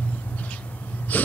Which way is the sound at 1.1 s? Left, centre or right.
Left.